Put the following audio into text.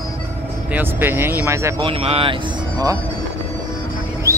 Tem os perrengues, mas é bom demais. Ó.